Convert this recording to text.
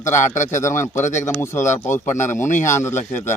17-18च्या दरम्यान परत एकदा मुसळधार पाऊस पडणार आहे, म्हणून ह्या अंदाज लक्षात येतात.